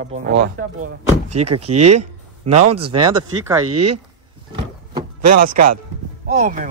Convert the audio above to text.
Ó, fica aqui. Não desvenda, fica aí. Vem, lascado. Ô, meu.